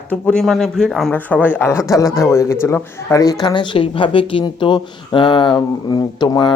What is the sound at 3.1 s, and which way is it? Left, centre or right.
Speech, left.